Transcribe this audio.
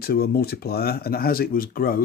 To a multiplier, and as it was grow,